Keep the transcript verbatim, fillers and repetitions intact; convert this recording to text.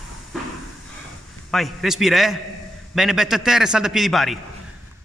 Vai, respira, eh. Bene, petto a terra e salta a piedi pari.